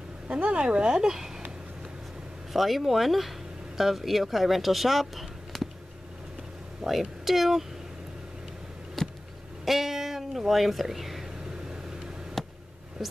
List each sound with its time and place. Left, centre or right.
0.3 s speech: right
2.5 s speech: centre
6.8 s speech: centre
9.0 s a sound: centre
9.7 s speech: centre
11.7 s vehicle: centre
12.4 s a sound: centre
13.0 s speech: centre